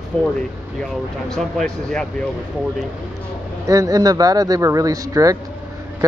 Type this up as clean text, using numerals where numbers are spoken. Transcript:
40, you got overtime. Some places you have to be over 40. In Nevada, they were really strict.